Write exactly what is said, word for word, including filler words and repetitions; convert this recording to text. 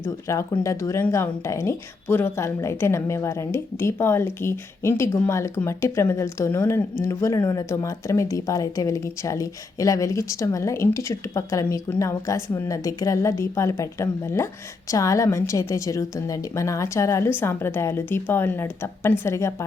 రాకుండా దూరంగా ఉంటాయని పూర్వకాలంలో అయితే నమ్మేవారండి. దీపావళికి ఇంటి గుమ్మాలకు మట్టి ప్రమిదలతో నూనె నువ్వుల నూనెతో మాత్రమే దీపాలు అయితే వెలిగించాలి. ఇలా వెలిగించడం వల్ల ఇంటి చుట్టుపక్కల మీకున్న అవకాశం ఉన్న దగ్గరల్లా దీపాలు పెట్టడం వల్ల చాలా మంచి అయితే జరుగుతుందండి. మన ఆచారాలు సాంప్రదాయాలు దీపావళి నాడు తప్పనిసరిగా.